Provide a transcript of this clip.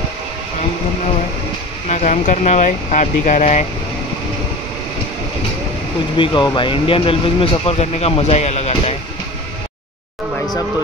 काम करना भाई, अपना काम करना भाई, हाथ दिखा रहा है। कुछ भी कहो भाई, इंडियन रेलवेज में सफ़र करने का मज़ा ही अलग आता है भाई साहब। तो।